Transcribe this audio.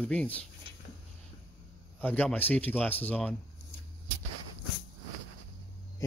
The beans. I've got my safety glasses on.